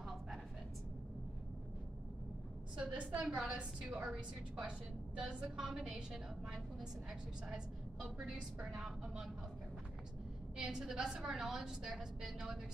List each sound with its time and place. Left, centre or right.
2.8 s a woman's voice: right
3.8 s a woman's voice: centre
7.1 s a woman's voice: centre
10.6 s a woman's voice: centre